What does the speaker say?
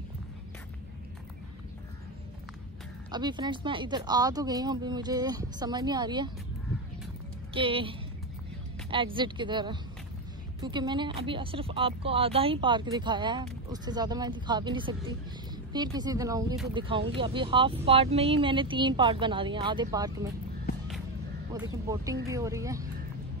अभी फ्रेंड्स मैं इधर आ तो गई हूँ, अभी मुझे समझ नहीं आ रही है कि एग्ज़िट किधर है, क्योंकि मैंने अभी सिर्फ आपको आधा ही पार्क दिखाया है, उससे ज़्यादा मैं दिखा भी नहीं सकती। फिर किसी दिन आऊँगी तो दिखाऊंगी। अभी हाफ पार्ट में ही मैंने 3 पार्ट बना दिए हैं आधे पार्क में। वो देखिए बोटिंग भी हो रही है।